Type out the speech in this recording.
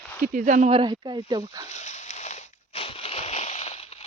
किती जनावर आहे काय ते बघा.